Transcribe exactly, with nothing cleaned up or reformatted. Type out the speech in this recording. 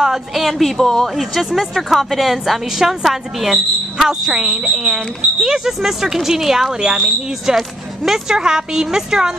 And people. He's just Mister Confidence. Um, he's shown signs of being house trained, and he is just Mister Congeniality. I mean, he's just Mister Happy, Mister on